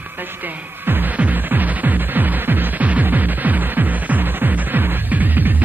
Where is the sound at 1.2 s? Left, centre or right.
Right.